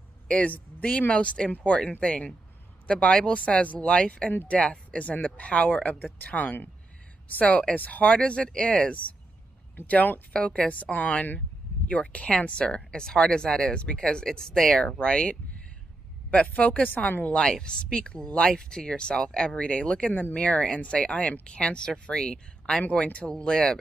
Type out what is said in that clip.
Is the most important thing. The Bible says life and death is in the power of the tongue. So as hard as it is, don't focus on your cancer, as hard as that is, because it's there, right? But focus on life. Speak life to yourself every day. Look in the mirror and say, I am cancer-free. I'm going to live.